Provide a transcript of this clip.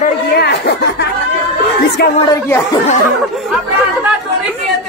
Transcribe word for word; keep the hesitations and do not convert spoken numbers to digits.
किया? किसका मर्डर किया? अंडा चोरी किए।